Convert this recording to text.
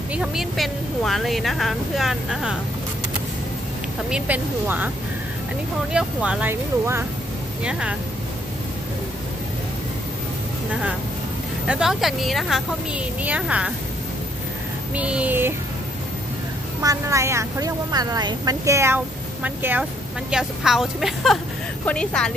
มีขมิ้นเป็นหัวเลยนะคะเพื่อนนะคะ ขมิ้นเป็นหัว อันนี้เขาเรียกหัวอะไรไม่รู้อ่ะเนี่ยค่ะ นะคะ แล้วนอกจากนี้นะคะเขามีเนี่ยค่ะ มี มันอะไรอ่ะเขาเรียกว่ามันอะไรมันแก้วมันแก้วมันแก้วสุเภาใช่ไหม คนอีสาน